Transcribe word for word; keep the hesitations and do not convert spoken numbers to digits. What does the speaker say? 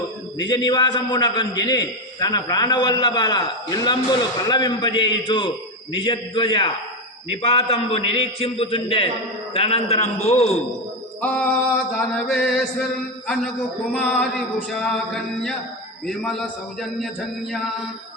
నిజ నివాసమునకంజిని తన ప్రాణవల్లభల ఇల్లంబులు పల్లవింపజేయుచు నిజధ్వజ నిపాతంబు నిరీక్షింపుచుండే తనంతరంబు. ఆ దానవేశ్వరున్ అనుగు కుమారి ఉషా కన్య విమల సౌజన్య ధన్య.